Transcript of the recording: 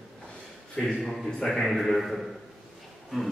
Facebook, it's like Angular, but.